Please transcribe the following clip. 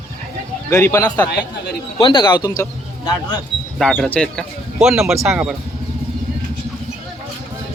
घरी पण असतात का? कोणतं गाव तुमचं? दाडरचं आहेत का? फोन नंबर सांगा बरं.